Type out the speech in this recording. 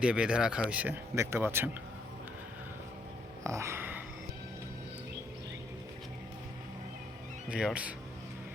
দিয়ে বেঁধে রাখা হয়েছে, দেখতে পাচ্ছেন। ভিউয়ার্স।